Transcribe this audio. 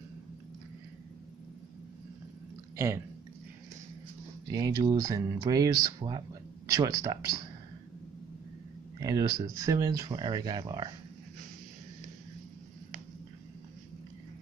And the Angels and Braves swap shortstops. Angels to Simmons for Eric Aybar.